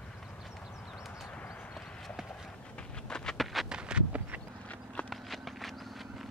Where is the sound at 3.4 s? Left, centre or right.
Centre.